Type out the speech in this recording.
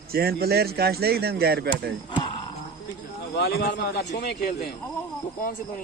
चैन player काश लगी तम घर पे। वॉलीबॉल में कच्छों में खेलते हैं तो कौन सी दुनिया।